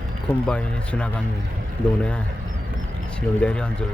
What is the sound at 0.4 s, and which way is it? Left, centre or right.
Speech, centre.